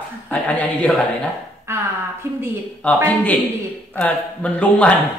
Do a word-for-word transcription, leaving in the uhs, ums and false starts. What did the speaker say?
อันอันนี้อันนี้เรียกอะไรนะ อ่าพิมพ์ดีด อ๋อ แป้ง พิมพ์ดีด ดีด เอ่อมันโรงงาน。